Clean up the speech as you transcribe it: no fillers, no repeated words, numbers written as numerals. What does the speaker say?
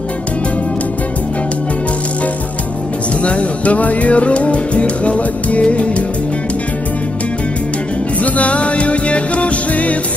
Знаю, твои руки холоднеют, знаю, не кружится.